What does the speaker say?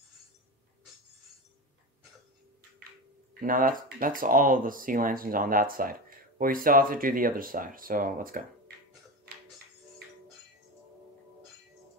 Now that's all of the sea lanterns on that side. But we still have to do the other side, so let's go.